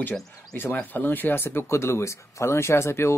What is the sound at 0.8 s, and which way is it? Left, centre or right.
Speech, left.